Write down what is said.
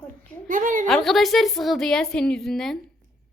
Ne böyle? Arkadaşlar sıkıldı ya senin yüzünden.